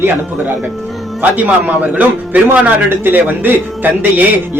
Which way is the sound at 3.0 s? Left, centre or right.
Right.